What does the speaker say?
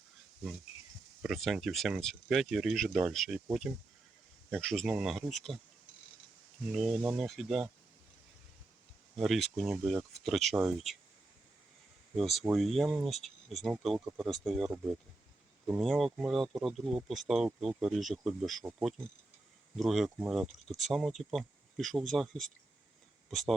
процентів 75 і ріже далі. І потім, якщо знов нагрузка на них йде, різко ніби як втрачають свою ємність, і знов пилка перестає робити. Поміняв акумулятора, другого поставив, пилка ріже хоч би що. Потім другий акумулятор так само, типу, пішов в захист, поставив.